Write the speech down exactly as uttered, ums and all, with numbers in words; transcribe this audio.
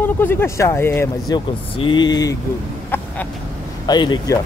Eu não consigo achar. É, mas eu consigo. Olha ele aqui, ó.